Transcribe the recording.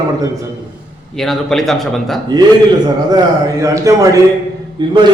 ಮಾಡ್ತಾ ಇದ್ದೀನಿ ಸರ್. ಏನಾದರೂ ಫಲಿತಾಂಶ ಬಂತಾ? ಏನಿಲ್ಲ ಸರ್, ಅದ ಈ ಅಳತೆ ಮಾಡಿ ಇದು ಮಾಡಿ.